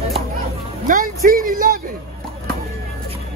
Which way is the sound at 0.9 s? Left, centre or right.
Right.